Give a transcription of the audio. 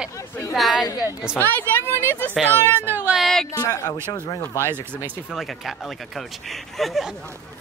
Bad. That's fine. Guys, everyone needs a star on their leg. I wish I was wearing a visor because it makes me feel like a coach.